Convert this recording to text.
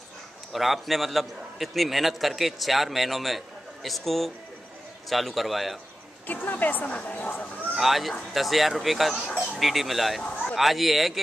और आपने मतलब इतनी मेहनत करके 4 महीनों में इसको चालू करवाया। कितना पैसा मिला है सर? आज 10,000 रुपये का डीडी मिला है। आज ये है कि।